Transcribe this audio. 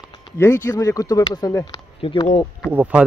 यही चीज़ मुझे कुत्तों में पसंद है क्योंकि वो वफादार।